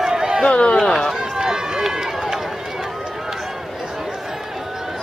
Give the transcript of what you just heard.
No.